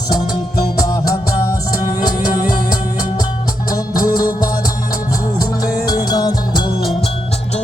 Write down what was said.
বসন্ত বাতাসে বন্ধুর বাড়ি ফুলের গন্ধ।